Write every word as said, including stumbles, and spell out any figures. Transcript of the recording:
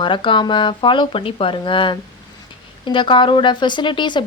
மறக்காமல் ஃபாலோ பண்ணி பாருங்கள். இந்த காரோட ஃபெசிலிட்டிஸ்.